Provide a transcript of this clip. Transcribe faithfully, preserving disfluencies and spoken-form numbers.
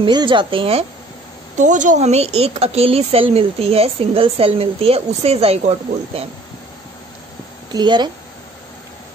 मिल जाते हैं तो जो हमें एक अकेली सेल मिलती है, सिंगल सेल मिलती है, उसे जाइगोट बोलते हैं। क्लियर है?